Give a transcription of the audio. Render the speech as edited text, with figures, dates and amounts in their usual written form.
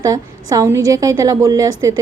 आता सावनी जे काही त्याला बोलले असते ते.